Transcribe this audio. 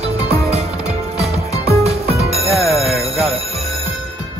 Yay, we got it.